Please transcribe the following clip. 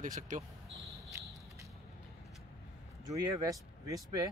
देख सकते हो जो ये वेस्ट पे है।